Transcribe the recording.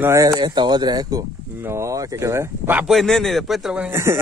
No, esta otra, Eco. No, es que ¿Qué ves? Va pues, nene, después te lo voy a enseñar.